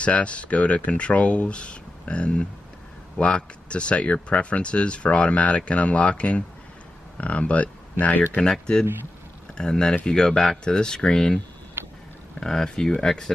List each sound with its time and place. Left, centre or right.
0.0 s speech: left
8.4 s speech: centre
11.8 s vehicle: right
12.4 s speech: centre